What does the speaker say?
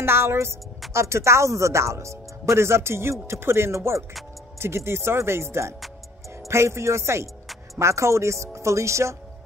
Dollars up to thousands of dollars. But it's up to you to put in the work to get these surveys done. Pay for your site. My code is Phelicia.